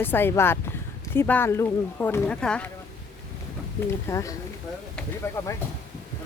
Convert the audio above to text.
ใส่บาตรที่บ้านลุงพลนะคะ นี่นะคะ ไปก่อนไหม?